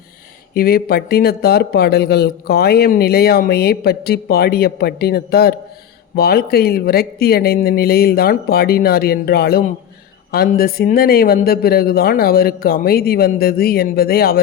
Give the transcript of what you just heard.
இவை பட்டினத்தார் பாடல்கள். காயம் நிலையாமையைப் பற்றி பாடிய பட்டினத்தார் வாழ்க்கையில் விரக்தியடைந்த நிலையில்தான் பாடினார் என்றாலும் அந்த சிந்தனை வந்த பிறகுதான் அவருக்கு அமைதி வந்தது என்பதை அவர்.